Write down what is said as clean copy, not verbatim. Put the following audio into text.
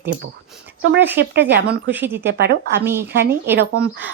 দেব। তোমরা শেপটা যেমন খুশি দিতে পারো। আমি এখানে এরকম।